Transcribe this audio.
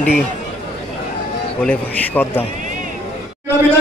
বলে ভাস্কর দা।